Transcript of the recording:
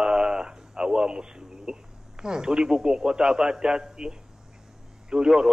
Àwa mùsùlùmí, torí gbogbo nǹkan tá a bá dá sí lórí ọ̀rọ̀.